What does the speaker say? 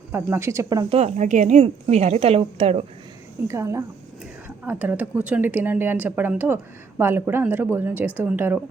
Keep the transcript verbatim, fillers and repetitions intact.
పద్మాక్షి చెప్పడంతో అలాగే అని విహారీ తల ఊపుతాడు. ఇంకా అలా ఆ తర్వాత కూర్చోండి తినండి అని చెప్పడంతో వాళ్ళు కూడా అందరూ భోజనం చేస్తూ ఉంటారు.